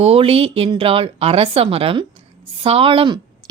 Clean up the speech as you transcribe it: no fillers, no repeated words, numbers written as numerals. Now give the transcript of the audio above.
கோழி என்றால் அரச மரம், சாலம்.